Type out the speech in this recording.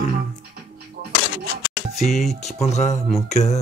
Fille qui prendra mon cœur.